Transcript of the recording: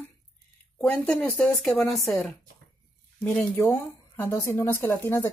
Cuéntenme ustedes qué van a hacer. Miren, yo ando haciendo unas gelatinas de